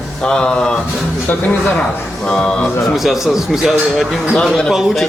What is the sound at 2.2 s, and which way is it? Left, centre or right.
Speech, centre.